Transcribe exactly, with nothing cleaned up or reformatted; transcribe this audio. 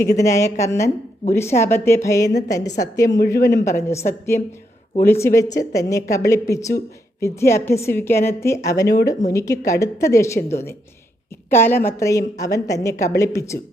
ചകിതനായ കർണൻ ഗുരുശാപത്തെ ഭയന്ന് തന്റെ സത്യം മുഴുവനും പറഞ്ഞു. സത്യം ഒളിച്ചുവെച്ച് തന്നെ കബളിപ്പിച്ചു വിദ്യ അഭ്യസിപ്പിക്കാനെത്തി അവനോട് മുനിക്ക് കടുത്ത ദേഷ്യം തോന്നി. ഇക്കാലമത്രയും അവൻ തന്നെ കബളിപ്പിച്ചു.